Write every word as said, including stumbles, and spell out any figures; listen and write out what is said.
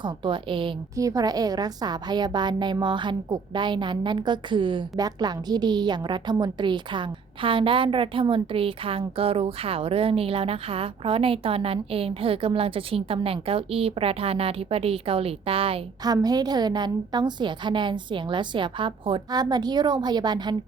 ของตัวเอง ที่พระเอกรักษาพยาบาลในมอฮันกุกได้นั้นนั่นก็คือแบ็คหลังที่ดีอย่างรัฐมนตรีคลัง ทางด้านรัฐมนตรีคลังก็รู้ข่าวเรื่องนี้แล้วนะคะ เพราะในตอนนั้นเองเธอกำลังจะชิงตำแหน่งเก้าอี้ประธานาธิบดีเกาหลีใต้ทำให้เธอนั้นต้องเสียคะแนนเสียงและเสียภาพพจน์ภาพมาที่โรงพยาบาลฮัน